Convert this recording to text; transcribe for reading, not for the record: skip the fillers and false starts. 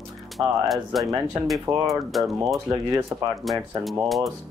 As I mentioned before, the most luxurious apartments and most